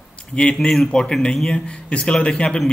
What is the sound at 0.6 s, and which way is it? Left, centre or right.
A man's voice, centre.